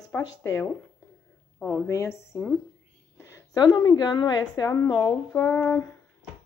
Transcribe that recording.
Pastel. Ó, vem assim. Se eu não me engano, essa é a nova.